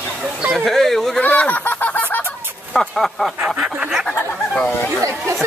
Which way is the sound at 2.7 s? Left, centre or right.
Centre.